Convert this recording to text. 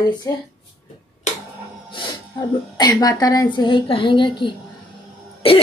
से और माता रानी से यही कहेंगे कि।